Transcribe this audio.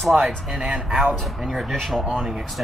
Slides in and out, and your additional awning extension.